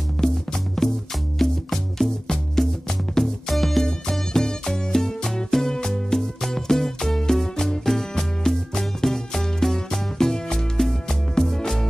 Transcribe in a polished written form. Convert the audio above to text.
(no speech)